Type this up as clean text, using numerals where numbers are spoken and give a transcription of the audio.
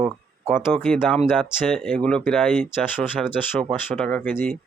কত কি দাম যাচ্ছে এগুলো? প্রায় 400, 450, 500 টাকা কেজি।